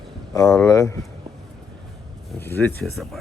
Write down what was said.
Ale życie, zobacz.